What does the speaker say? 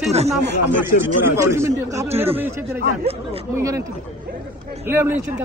Seydina Muhammad ci turi Pawlish. Nga xam ne leeram lañuy séddale jaam muy yonent bi, leeram lañuy séddale.